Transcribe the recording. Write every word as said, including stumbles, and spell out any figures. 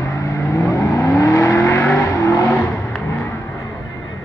(no speech)